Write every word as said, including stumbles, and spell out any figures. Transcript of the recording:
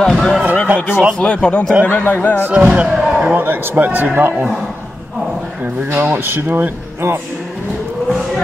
For him to do a flip, I don't think they meant like that. So, yeah, you weren't expecting that one. Here we go, what's she doing? Oh.